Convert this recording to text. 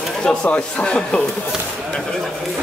着晒衫度。